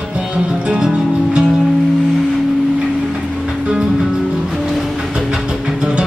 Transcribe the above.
(no speech)